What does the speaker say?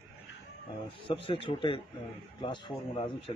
सबसे छोटे क्लास 4 मुलाजिम से।